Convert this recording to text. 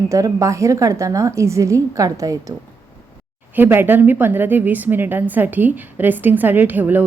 नंतर बाहेर काढताना इझिली काढता येतो. हे बॅटर मी 15 ते 20 मिनिटांसाठी रेस्टिंगसाठी ठेवलं.